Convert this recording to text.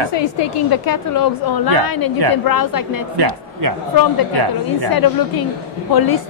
So it's taking the catalogs online and you can browse like Netflix from the catalog instead of looking holistically.